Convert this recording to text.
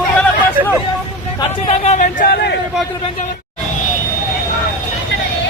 3,000 పోస్టులు ఖచ్చితంగా పెంచాలి.